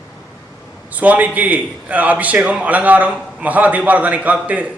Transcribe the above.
சுவாமிக்கு அபிஷேகம், அலங்காரம், மகா தீபாராதனை காட்டு.